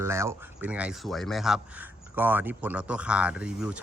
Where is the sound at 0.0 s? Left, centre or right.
Centre.